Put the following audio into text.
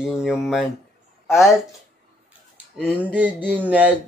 Sino man. At hindi din natin.